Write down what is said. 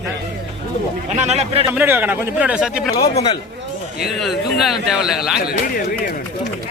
அண்ணா நல்லா பின்னாடி முன்னாடி வாங்கண்ணா, கொஞ்சம் பின்னாடி சத்தி. பொங்கல். எங்களுக்கு தூங்காத தேவையில்லை.